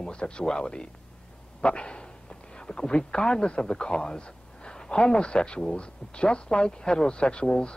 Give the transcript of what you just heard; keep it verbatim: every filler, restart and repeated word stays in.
Homosexuality. But regardless of the cause, homosexuals, just like heterosexuals,